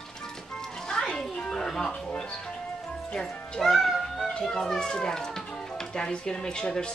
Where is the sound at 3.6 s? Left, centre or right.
Centre.